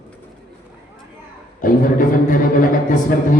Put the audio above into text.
ಐವರು ಡಿಫೆಂಡರ್ಗಳ ಮಧ್ಯೆ ಸ್ಪರ್ಧೆ.